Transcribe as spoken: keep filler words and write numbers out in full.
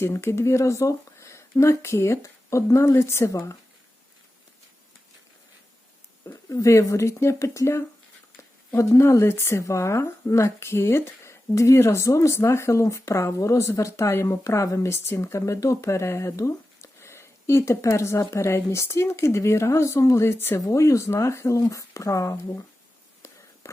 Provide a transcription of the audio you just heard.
Стінки дві разом, накид, одна лицева, виворітня петля, одна лицева, накид, дві разом з нахилом вправо. Розвертаємо правими стінками допереду. І тепер за передні стінки дві разом лицевою з нахилом вправо.